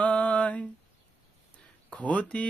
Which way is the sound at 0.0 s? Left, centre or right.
Left.